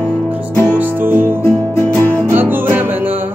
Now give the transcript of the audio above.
Kroz gustu maglu vremena.